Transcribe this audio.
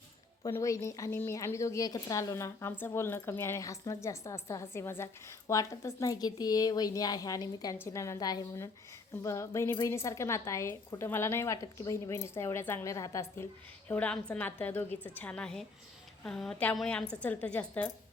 पण वहिनी आणि मी, आम्ही दोघी एकत्र आलो ना, आमचं बोलणं कमी आणि हसणंच जास्त असतं, हसी मजाक. वाटतच नाही की ती वहिनी आहे आणि मी त्यांची नणंद आहे म्हणून. बहिणी बहिणीसारखं नातं आहे. कुठं मला नाही वाटत की बहिणी बहिणीचं एवढ्या चांगल्या राहत असतील, एवढं आमचं नातं दोघीचं छान आहे. त्यामुळे आमचं चलतं जास्त.